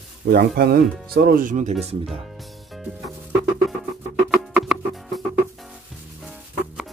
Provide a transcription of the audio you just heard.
양파는 썰어주시면 되겠습니다.